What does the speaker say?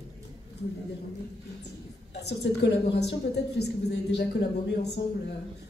Vous voulez dire un mot sur cette collaboration peut-être, puisque vous avez déjà collaboré ensemble?